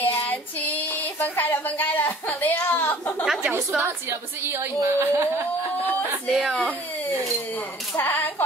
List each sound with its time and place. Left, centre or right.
0.0 s child singing: left
3.7 s a woman's voice: right
6.2 s speech: centre
7.9 s speech: left